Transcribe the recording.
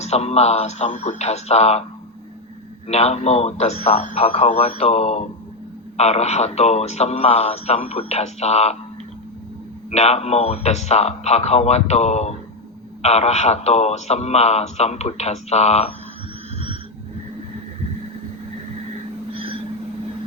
Sammāsambuddhassa. Namo tassa bhagavato arahato sammāsambuddhassa. Namo tassa bhagavato arahato sammāsambuddhassa.